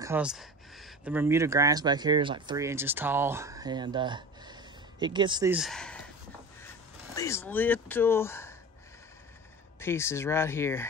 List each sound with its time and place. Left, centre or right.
0.0 s speech: centre
7.2 s speech: centre
9.8 s speech: centre